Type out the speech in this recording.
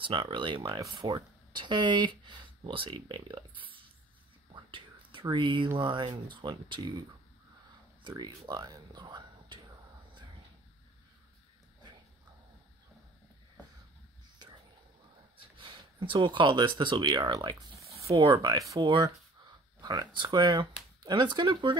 It's not really my forte. We'll see, maybe like 1, 2, 3 lines, 1, 2, 3 lines, 1, 2, 3, 3 lines, 3 lines. And so we'll call this, this will be our like 4 by 4 Punnett square. And we're